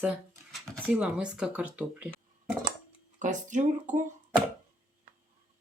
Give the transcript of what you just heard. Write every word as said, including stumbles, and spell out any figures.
Це ціла миска картоплі. В кастрюльку.